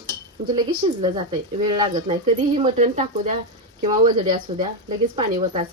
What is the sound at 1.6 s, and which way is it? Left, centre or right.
Speech, centre.